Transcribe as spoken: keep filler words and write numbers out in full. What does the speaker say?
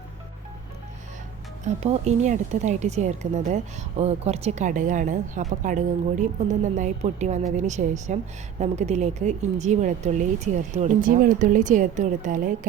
അപ്പോൾ ഇനി അടുത്തതായിട്ട് ചേർക്കുന്നത് കുറച്ച് കടുകാണ്. അപ്പോൾ കടുകും കൂടി ഒന്ന് നന്നായി പൊട്ടി വന്നതിന് ശേഷം നമുക്കിതിലേക്ക് ഇഞ്ചി വെളുത്തുള്ളി ചേർത്ത് കൊടുക്കാം. ഇഞ്ചി വെളുത്തുള്ളി ചേർത്ത് കൊടുത്താൽ